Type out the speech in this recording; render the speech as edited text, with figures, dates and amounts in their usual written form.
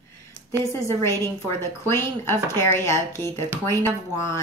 This is a reading for the Queen of Karaoke, the Queen of Wands.